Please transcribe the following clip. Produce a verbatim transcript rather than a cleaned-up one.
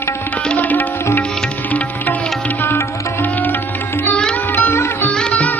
(no speech)